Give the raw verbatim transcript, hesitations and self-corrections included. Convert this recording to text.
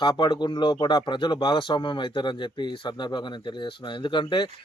కాపాడుకున్న లోపల ప్రజలు భాగస్వామ్యం అవుతారని చెప్పి ఈ సందర్భంగా నేను తెలియజేస్తున్నాను. ఎందుకంటే.